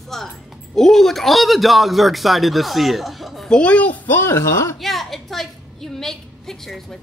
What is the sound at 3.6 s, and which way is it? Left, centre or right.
Speech, centre.